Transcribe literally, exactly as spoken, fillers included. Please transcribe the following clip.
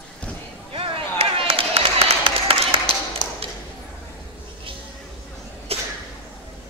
You're all right, you're all right, you're all right.